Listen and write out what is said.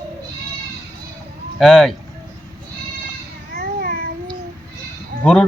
এই গরুর।